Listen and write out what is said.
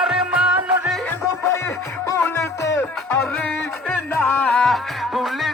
মানুষ ভাই বলতে পারি না।